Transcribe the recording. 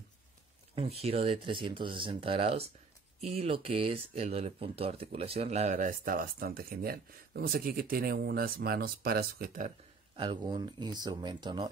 Un giro de 360 grados y lo que es el doble punto de articulación, la verdad está bastante genial. Vemos aquí que tiene unas manos para sujetar algún instrumento, ¿no?